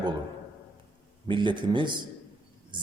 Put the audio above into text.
Olur. Milletimiz.